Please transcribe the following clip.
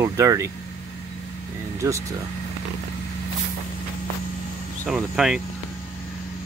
Dirty, and just some of the paint.